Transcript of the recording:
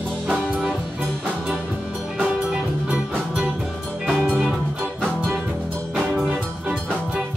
(no speech)